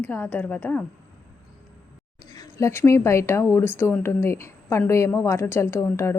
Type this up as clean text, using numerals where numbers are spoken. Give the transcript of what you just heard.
ఇంకా ఆ తర్వాత లక్ష్మి బయట ఊడుస్తూ ఉంటుంది. పండు ఏమో వాటర్ చల్లుతూ ఉంటాడు.